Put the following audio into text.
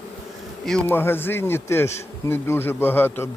І в магазині теж не дуже багато.